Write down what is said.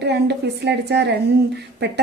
രണ്ട് ഫിസിലടിച്ചാൽ പെട്ടെന്ന്.